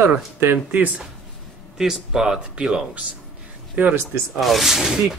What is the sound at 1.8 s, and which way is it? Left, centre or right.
Speech, centre.